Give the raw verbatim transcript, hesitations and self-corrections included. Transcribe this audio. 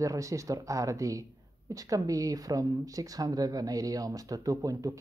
The resistor R D, which can be from six hundred eighty ohms to two point two.